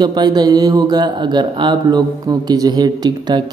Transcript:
फ़ायदा ये होगा, अगर आप लोगों की जो है टिकटॉक।